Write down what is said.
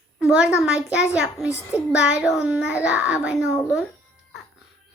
Bu arada makyaj yapmıştık. Bari onlara abone olun.